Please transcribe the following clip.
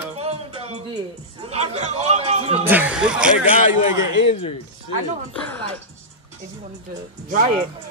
You did. Thank God you ain't get injured. I know I'm saying, like, if you wanted to dry it.